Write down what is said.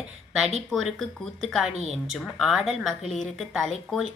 நடிப்போருக்கு கூத்துக்காணி என்றும் ஆடல் மகளிருக்கு தலைக்கோல்.